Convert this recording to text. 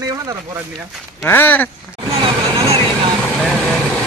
எவ்வளவு நேரம் போராடினியா?